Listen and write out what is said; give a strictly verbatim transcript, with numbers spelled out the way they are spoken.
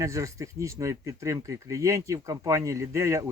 Менеджер з технічної підтримки клієнтів компанії «Лідея».